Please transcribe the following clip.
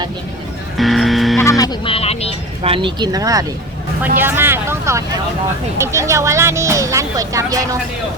แล้วทำไมถึงมาร้านนี้ ร้านนี้กินตั้งแต่เด็ก คนเยอะมากต้องต่อแถว จริงๆเยาวราชนี่ร้านก๋วยจั๊บเยอะเนอะ